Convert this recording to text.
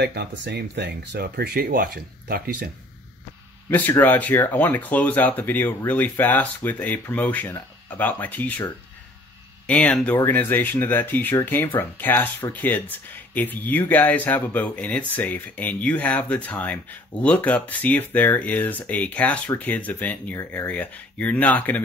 Not the same thing. So I appreciate you watching. Talk to you soon. Mr. Garage here. I wanted to close out the video really fast with a promotion about my t-shirt and the organization that that t-shirt came from, Cast for Kids. If you guys have a boat and it's safe and you have the time, look up to see if there is a Cast for Kids event in your area. You're not going to